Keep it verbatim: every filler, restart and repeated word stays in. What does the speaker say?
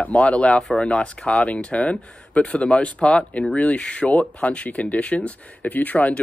That might allow for a nice carving turn, but for the most part, in really short, punchy conditions, if you try and do